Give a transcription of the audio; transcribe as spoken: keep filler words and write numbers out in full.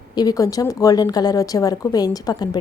ఇవి కొంచెం golden colour వచ్చే వరకు వేయించి పక్కన.